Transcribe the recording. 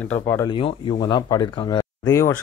என்ற பாடலையும் இவங்க தான் பாடியிருக்காங்க. அதே வருஷம்.